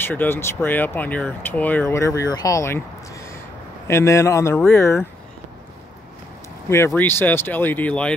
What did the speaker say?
Sure doesn't spray up on your toy or whatever you're hauling. And then on the rear, we have recessed LED lighting.